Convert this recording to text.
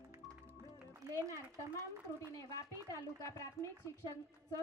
લેનાર તમામ કૃતિને વાપી તાલુકા પ્રાથમિક શિક્ષણ.